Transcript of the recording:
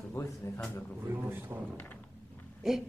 すごいですね、山賊。上も下も。え。